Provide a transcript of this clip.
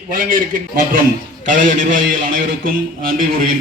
வழங்க இருக்கின்ற மற்றும் கழக நிர்வாகிகள் அனைவருக்கும் நன்றி கூறுகின்றேன்.